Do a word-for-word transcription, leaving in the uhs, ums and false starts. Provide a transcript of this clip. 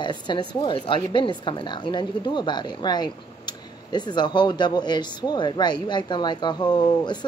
Ten of Swords. All your business coming out. You know you can do about it, right? This is a whole double-edged sword, right? You acting like a whole, it's